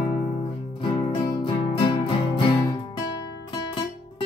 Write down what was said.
(no speech)